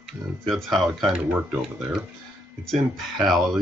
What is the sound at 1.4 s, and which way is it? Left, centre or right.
Speech, centre.